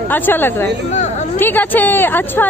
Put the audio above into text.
अच्छा लग रहा है। ঠিক আছে, अच्छा।